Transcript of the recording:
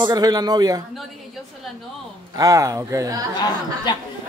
Que soy la novia. No, dije yo sola no. Ah, ok.